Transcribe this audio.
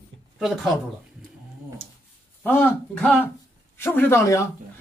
这就靠住了。啊，你看是不是道理啊？